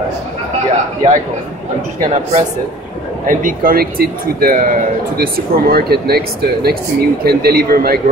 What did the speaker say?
The icon. I'm just gonna press it and be connected to the supermarket next to me who can deliver my